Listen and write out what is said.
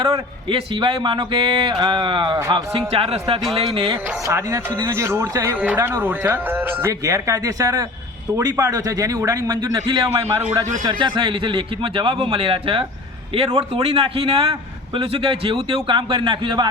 બરાબર. એ સિવાય માનો કે હાઉસિંગ ચાર રસ્તાથી લઈને આદિનાથ સુધીનો જે રોડ છે એ ઓડાનો રોડ છે, જે ગેરકાયદેસર તોડી પાડ્યો છે, જેની ઓડાની મંજૂરી નથી લેવામાં આવી. મારે ઓડા જોડે ચર્ચા થયેલી છે, લેખિતમાં જવાબો મળેલા છે. એ રોડ તોડી નાખીને પેલું શું કહેવાય, જેવું તેવું કામ કરી નાખ્યું છે. હવે.